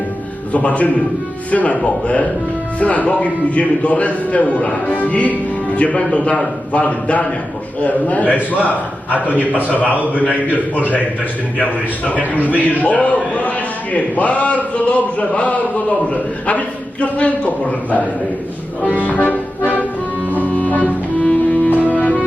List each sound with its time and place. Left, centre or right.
0.5 s a man's voice: left
18.9 s music: left
20.3 s accordion: left
21.2 s music: left